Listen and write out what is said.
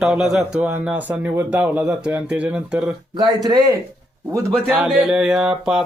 टावला जातो आणि असा निवद दावला जातोय आणि त्याच्यानंतर गायत्री उदबत्ती आणले. आलेल्या या पाच.